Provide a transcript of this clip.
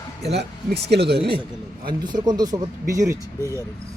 याला मिक्स केलं होतं नाही? केलं. आणि दुसरं कोणतं सोबत? बीजी रिच. बेजारी.